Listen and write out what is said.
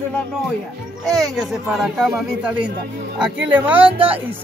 La novia. Véngase para acá, mamita linda. Aquí le manda y